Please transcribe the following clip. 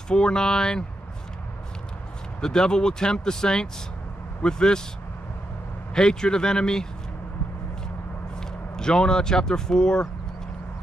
4:9. The devil will tempt the saints with this hatred of enemy. Jonah chapter 4.